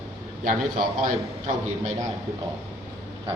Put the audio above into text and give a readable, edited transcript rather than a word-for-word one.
อย่างที่สองอ้อยเข้าหีบไม่ได้ขุดออก ครับ